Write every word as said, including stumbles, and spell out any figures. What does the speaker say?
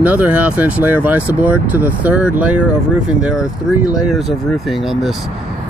Another half inch layer of isoboard to the third layer of roofing. There are three layers of roofing on this.